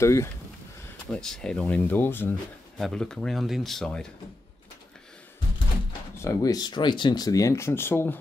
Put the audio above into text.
Do. Let's head on indoors and have a look around inside. So we're straight into the entrance hall.